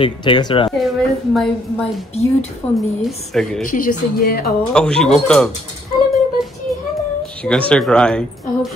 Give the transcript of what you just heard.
Take us around. Here with my beautiful niece. Okay. She's just a year old. Oh, she woke up. Hello, little butchie. Hello. She's gonna start crying. I hope.